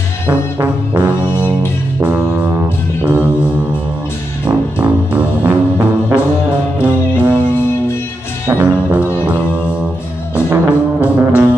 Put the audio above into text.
(no speech)